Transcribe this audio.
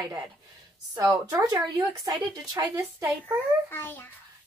So, Georgia, are you excited to try this diaper? Yeah.